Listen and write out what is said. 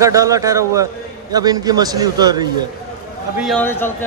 डाला ठहरा हुआ है, अब इनकी मछली उतर रही है। अभी यहाँ से चलते।